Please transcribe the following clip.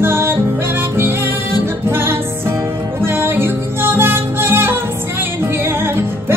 But way back in the past. Well, you can go back, but I'm staying here.